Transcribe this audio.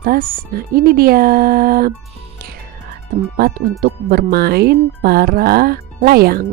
Atas. Nah, ini dia tempat untuk bermain paralayang.